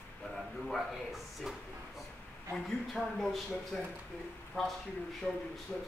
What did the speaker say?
But I knew I had sick days. When you turned those slips in, the prosecutor showed you the slips.